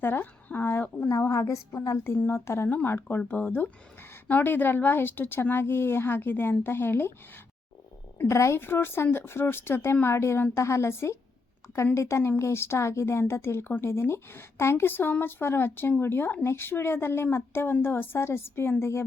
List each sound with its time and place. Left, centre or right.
0.0 s a sound: left
1.3 s a woman's voice: left
1.7 s speech: left
2.0 s a woman's voice: left
2.6 s a woman's voice: left
8.3 s a woman's voice: left